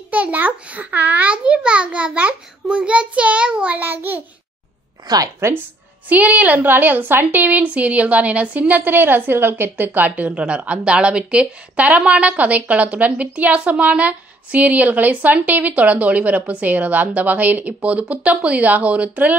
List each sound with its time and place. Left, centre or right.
0.1 s a woman's voice: right
3.8 s a child's voice: right
5.0 s a woman's voice: right
6.0 s a woman's voice: right